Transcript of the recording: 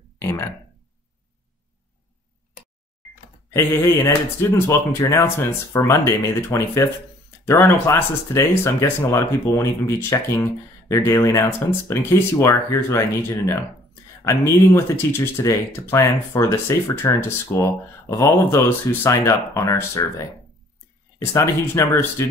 Amen. Hey, hey, hey, United students, welcome to your announcements for Monday, May the 25th. There are no classes today, so I'm guessing a lot of people won't even be checking their daily announcements, but in case you are, here's what I need you to know. I'm meeting with the teachers today to plan for the safe return to school of all of those who signed up on our survey. It's not a huge number of students.